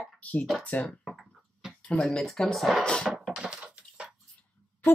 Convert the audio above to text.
Kit. On va le mettre comme ça.